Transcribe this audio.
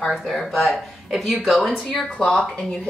Arthur, but if you go into your clock and you hit